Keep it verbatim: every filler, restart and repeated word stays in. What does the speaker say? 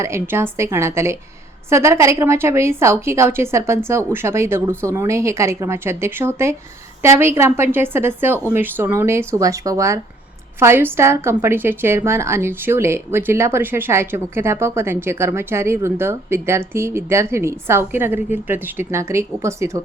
यांच्या हस्ते करण्यात आले. सदर कार्यक्रमाच्या वेळी सावकी गावचे सरपंच उषाबाई दगडू सोनवणे हे कार्यक्रमाचे अध्यक्ष होते. त्यावेळी ग्रामपंचायत सदस्य उमेश सोनवणे, सुभाष पवार, फाईव्ह स्टार कंपनीचे चेअरमन अनिल शिवले व जिल्हा परिषद शाळेचे मुख्याध्यापक व त्यांचे कर्मचारी वृंद, विद्यार्थी, विद्यार्थिनी, सावकी नगरीतील प्रतिष्ठित नागरिक उपस्थित होते.